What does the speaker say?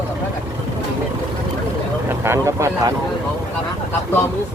มาตรฐานครับมาตรฐาน กับต่อมือ